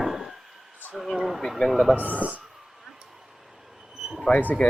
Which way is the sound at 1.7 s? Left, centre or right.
Centre.